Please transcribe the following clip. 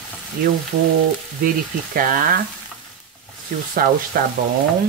Eu vou verificar se o sal está bom.